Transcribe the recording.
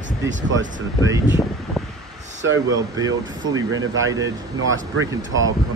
This close to the beach, so well built, fully renovated, nice brick and tile.